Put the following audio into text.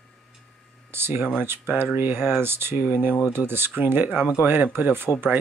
See how much battery it has too, and then we'll do the screen. I'm gonna go ahead and put a full brightness.